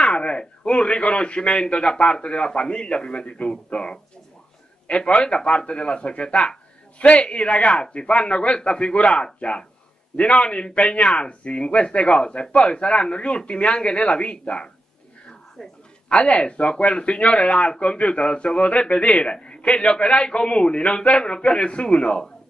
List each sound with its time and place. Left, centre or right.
0.0 s speech: left
7.8 s speech: centre
16.1 s speech: left